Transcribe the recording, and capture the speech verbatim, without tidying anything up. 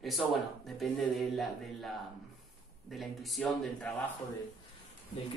Eso, bueno, depende de la, de la, de la intuición, del trabajo, de, del.